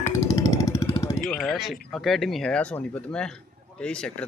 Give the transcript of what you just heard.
यो है एकेडमी है सोनीपत में, 23 सेक्टर।